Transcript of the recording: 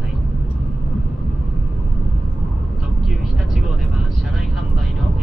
い。特急ひたち号では車内販売の。